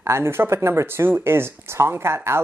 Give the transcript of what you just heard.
And nootropic number 2 is Tongkat.